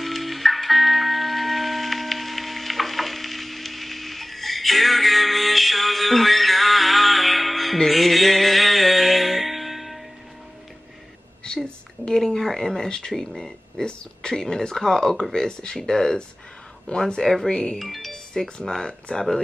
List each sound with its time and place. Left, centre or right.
0.0 s music: centre
11.4 s a sound: left
13.1 s speech: centre
17.2 s speech: centre
17.5 s speech: left
17.7 s speech: centre